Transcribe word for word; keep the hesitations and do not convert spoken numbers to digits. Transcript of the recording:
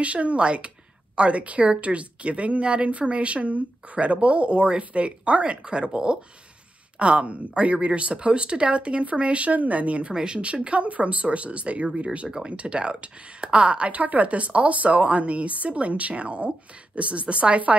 Like, are the characters giving that information credible? Or if they aren't credible, um, are your readers supposed to doubt the information? Then the information should come from sources that your readers are going to doubt. Uh, I talked about this also on the sibling channel. This is the sci-fi